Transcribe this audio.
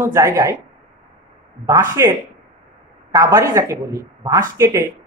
জায়গায় বাঁশের কাবারি যাকে বলি, বাঁশ কেটে।